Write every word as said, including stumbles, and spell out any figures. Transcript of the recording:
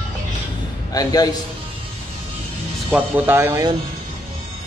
Ayan guys, squat po tayo ngayon.